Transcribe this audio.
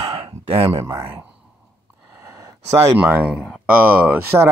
Damn it, man. Say, man. Shout